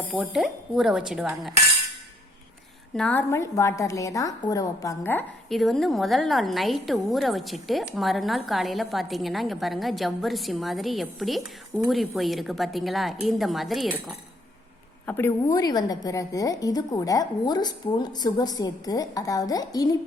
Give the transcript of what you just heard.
போட்டு ஊற வச்சிடுவாங்க. நார்மல் வாட்டர்லேயே தான் ஊற வைப்பாங்க. இது வந்து முதல் நாள் நைட்டு ஊற வச்சுட்டு மறுநாள் காலையில் பார்த்தீங்கன்னா இங்கே பாருங்கள், ஜவ்வரிசி மாதிரி எப்படி ஊறி போயிருக்கு பார்த்தீங்களா? இந்த மாதிரி இருக்கும். அப்படி ஊறி வந்த பிறகு இது கூட ஒரு ஸ்பூன் சுகர் சேர்த்து, அதாவது இனிப்பு.